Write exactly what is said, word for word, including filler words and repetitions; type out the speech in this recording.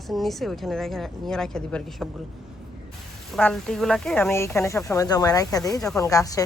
নিচে ওইখানে রেখে নিয়ে রাখা দিব আর কি সবগুলো। বালতিগুলাকে আমি এইখানে সবসময় জমায় রাখা দিই, যখন গাছ শেষ।